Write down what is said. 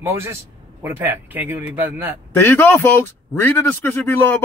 Moses, what a pair. You can't get any better than that. There you go, folks. Read the description below.